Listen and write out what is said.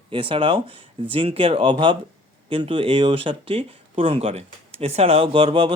এছাড়াও জিঙ্কের অভাব কিন্তু এই ঔষধটি পূরণ করে। এছাড়াও।